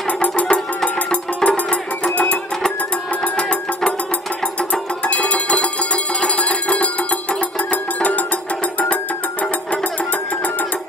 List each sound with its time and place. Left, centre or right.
0.0 s music: left